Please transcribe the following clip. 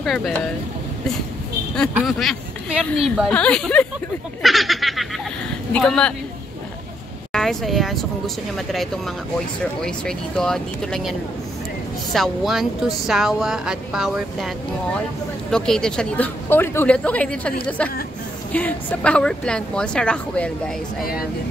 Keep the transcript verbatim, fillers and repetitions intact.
Fair ba yun? May arnibal. Hindi ka ma... Guys, ayan. So, kung gusto nyo matry itong mga oyster-oyster dito, dito lang yan sa One to Sawa at Power Plant Mall. Located siya dito. Ulit-ulit. Located siya dito sa sa Power Plant Mall, sa Rockwell, guys. Ayan.